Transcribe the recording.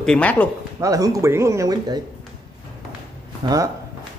Kỳ mát luôn, nó là hướng của biển luôn nha quý anh chị. Đó.